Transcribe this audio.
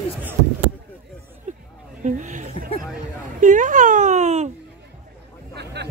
Yeah.